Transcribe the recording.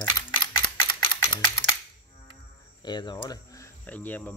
E gió này, anh em mà.